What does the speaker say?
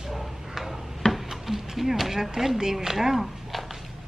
Aqui, ó, já até deu já, ó.